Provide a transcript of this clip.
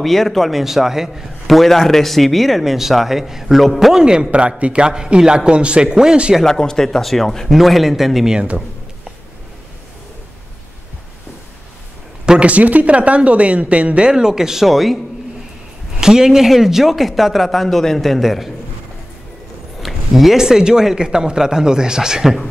Abierto al mensaje, pueda recibir el mensaje, lo ponga en práctica y la consecuencia es la contestación, no es el entendimiento. Porque si yo estoy tratando de entender lo que soy, ¿quién es el yo que está tratando de entender? Y ese yo es el que estamos tratando de deshacer.